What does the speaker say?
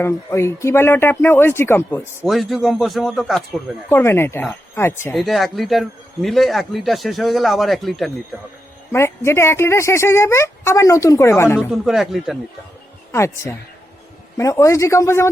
ওই কি বলে ওটা আপনার West decompose. West ডিকম্পোজের মতো কাজ করবে না। করবে না এটা। না। আচ্ছা। এটা 1 লিটার নিলে 1 লিটার শেষ হয়ে গেলে আবার 1 লিটার নিতে হবে। মানে যেটা 1 লিটার শেষ হয়ে যাবে আবার নতুন করে বানানো। আবার নতুন করে 1 লিটার নিতে হবে। আচ্ছা, মানে ওয়েস্ট ডিকম্পোজের।